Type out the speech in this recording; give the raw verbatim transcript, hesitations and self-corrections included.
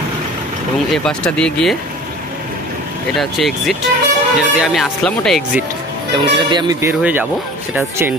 এবং এ পাশটা দিয়ে গিয়ে এটা হচ্ছে এক্সিট, যেটা দিয়ে আমি আসলাম ওটা এক্সিট, এবং যেটা দিয়ে আমি বের হয়ে যাব সেটা হচ্ছে।